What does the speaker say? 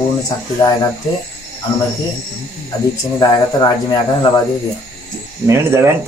පූර්ණ ශක්තිදායකත්වයේ අනුමැතිය අධීක්ෂණයේ දායකත්වය රාජ්‍යමය ආකාරයෙන් ලබා දීලා තියෙනවා. මෙවැනි දැවැන්ත.